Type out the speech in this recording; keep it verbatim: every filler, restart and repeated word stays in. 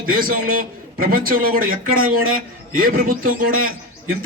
దేశంలో, ప్రపంచంలో కూడా ఎక్కడా కూడా ఏ ప్రభుత్వం కూడా ఇంత.